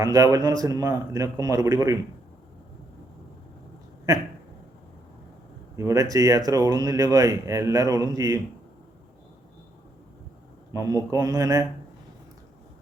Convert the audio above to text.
കളങ്കാവൽ എന്ന് പറഞ്ഞ സിനിമ ഇതിനൊക്കെ മറുപടി പറയും. ഇവിടെ ചെയ്യാത്ത റോളൊന്നുമില്ല ഭായി, എല്ലാ റോളും ചെയ്യും. മമ്മൂക്ക വന്നിങ്ങനെ.